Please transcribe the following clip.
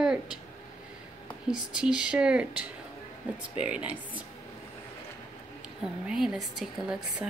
His t-shirt. That's very nice. All right, let's take a look.